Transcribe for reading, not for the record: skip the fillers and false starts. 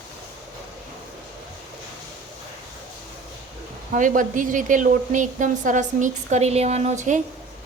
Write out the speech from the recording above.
હવે બધી જ રીતે લોટને એકદમ સરસ મિક્સ કરી લેવાનો છે.